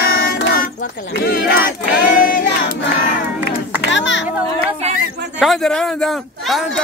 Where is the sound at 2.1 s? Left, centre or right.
Left.